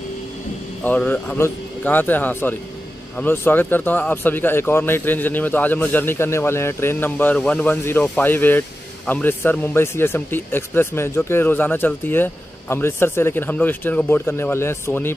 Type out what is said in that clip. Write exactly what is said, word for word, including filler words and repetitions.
और हम लोग कहाँ थे? हाँ सॉरी, हम लोग स्वागत करता हूँ आप सभी का एक और नई ट्रेन जर्नी में। तो आज हम लोग जर्नी करने वाले हैं train number one one zero five eight Amritsar Mumbai C S M T express में, जो कि रोज़ाना चलती है अमृतसर से। लेकिन हम लोग इस ट्रेन को बोर्ड करने वाले हैं सोनी।